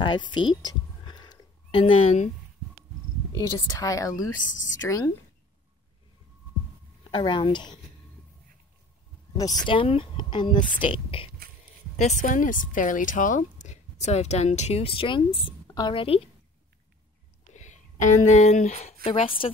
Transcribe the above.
5 feet. And then you just tie a loose string around the stem and the stake. This one is fairly tall, so I've done 2 strings already. And then the rest of